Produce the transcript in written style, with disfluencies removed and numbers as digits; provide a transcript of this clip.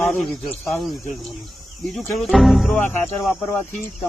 સારું રિઝલ્ટ મળ્યું. બીજું ખેડૂત મિત્રો, આ ખાતર વાપરવાથી.